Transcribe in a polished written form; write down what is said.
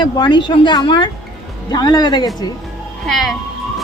বনির সঙ্গে আমার ঝামেলা বেঁধে গেছে। হ্যাঁ।